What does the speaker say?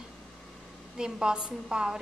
The embossing powder.